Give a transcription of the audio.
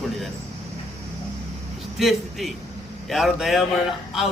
ಕೊಂಡಿದ್ದಾರೆ. ಇಷ್ಟೇ ಸ್ಥಿತಿ. ಯಾರು ದಯಾಮರಣ ಆ.